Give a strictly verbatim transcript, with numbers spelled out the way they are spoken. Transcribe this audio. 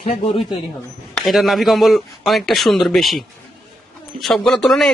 গরুই তৈরি হবে। এটা নাভি কম্বল অনেকটা সুন্দর বেশি সবগুলোর তুলনায়।